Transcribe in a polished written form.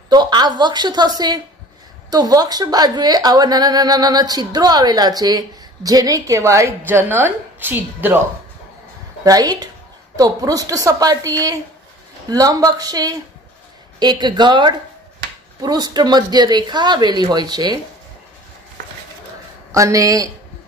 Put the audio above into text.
તો આ વક્ષ થશે. તો વક્ષ બાજુએ આવા નાના નાના નાના છિદ્રો આવેલા છે, જેને કહેવાય જનન છિદ્ર, રાઈટ? તો પૃષ્ઠ સપાટીએ લંબ અક્ષે એક ગઢ પૃષ્ઠ મધ્ય રેખા આવેલી હોય છે અને